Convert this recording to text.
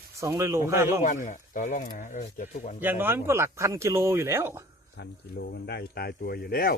200 โล มันได้ ห้าร่อง ทุกวันอ่ะต่อร่องนะเออเก็บทุกวัน อย่างน้อยมันก็หลักพันกิโลอยู่แล้ว 1,000 กิโลมันได้ตายตัวอยู่แล้ว